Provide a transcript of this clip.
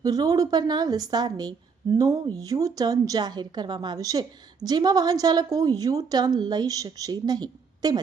Road ઉપરના વિસ્તારને નો U turn જાહેર કરવામાં આવ્યો છે, જેમાં વાહન ચાલકો યુ ટર્ન લઈ શકશે નહીં. તેમજ